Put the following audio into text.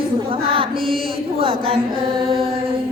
สุขภาพดีทั่วกันเอ่ย